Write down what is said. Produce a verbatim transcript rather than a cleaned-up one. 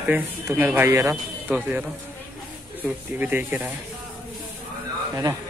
पे तो मेरा भाई है रहा, दोस्त है रहा, तो टीवी देख ही रहा है, है ना।